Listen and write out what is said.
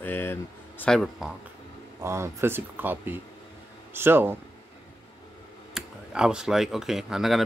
and Cyberpunk on physical copy. So I was like, okay, I'm not gonna